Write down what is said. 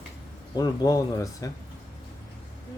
오늘 뭐하고 놀았어요?